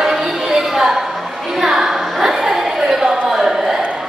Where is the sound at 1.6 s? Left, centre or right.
Centre.